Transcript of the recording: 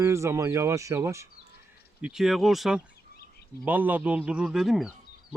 Zaman yavaş yavaş ikiye korsan balla doldurur dedim ya.